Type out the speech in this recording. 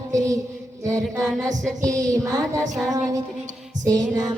जर का नसती माता सावित्री, सेना.